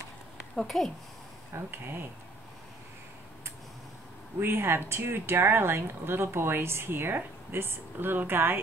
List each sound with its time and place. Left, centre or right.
0.6 s a woman's voice: centre
1.5 s speech: right
4.4 s speech: right